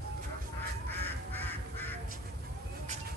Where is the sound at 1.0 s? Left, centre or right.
Centre.